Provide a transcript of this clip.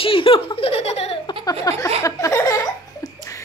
Yiyor.